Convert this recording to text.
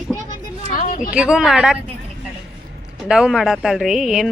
ಈಕಿಗೂ ಮಾಡಾಕ್ ಡವ್ ಮಾಡತ್ತಲ್ರಿ. ಏನ್.